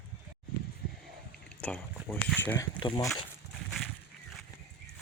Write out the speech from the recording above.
Так, ось ще томат.